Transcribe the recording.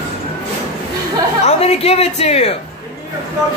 I'm gonna give it to you.